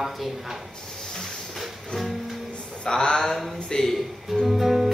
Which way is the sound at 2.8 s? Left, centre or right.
Left.